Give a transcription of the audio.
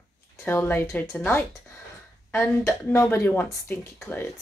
till later tonight, and nobody wants stinky clothes.